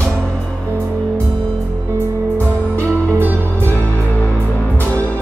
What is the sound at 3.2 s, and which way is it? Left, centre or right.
Music, right.